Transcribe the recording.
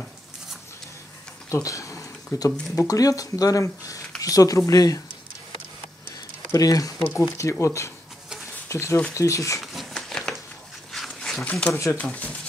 Тут какой-то буклет дарим 600 рублей при покупке от 4000. Так, ну, короче, это.